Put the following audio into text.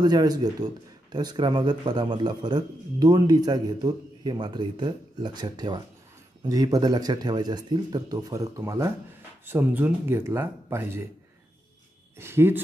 ज्यावेळेस घेतो त्यावेळेस क्रमागत पदामधला फरक 2Dचा घेतो, हे मात्र इथं लक्षात ठेवा. म्हणजे ही पदं लक्षात ठेवायची असतील तर तो फरक तुम्हाला समजून घेतला पाहिजे. हीच.